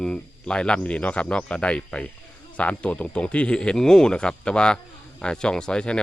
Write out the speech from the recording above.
ไล่ล่ำอยู่นี่เนาะครับเนาะก็ได้ไปสามตัวตรงๆที่เห็นงูนะครับ แต่ว่าช่องซอย Channel